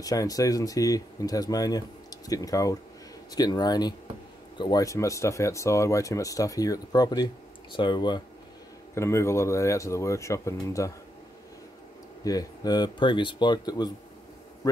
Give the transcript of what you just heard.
Change seasons here in Tasmania. It's getting cold, it's getting rainy. Got way too much stuff outside, way too much stuff here at the property. So going to move a lot of that out to the workshop. And yeah, the previous bloke that was